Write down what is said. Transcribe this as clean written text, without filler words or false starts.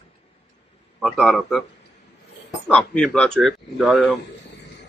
Așa arată. Da, mie îmi place, dar.